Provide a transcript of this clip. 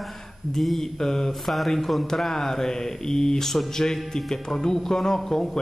di far incontrare i soggetti che producono con